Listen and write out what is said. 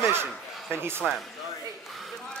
Can he slam?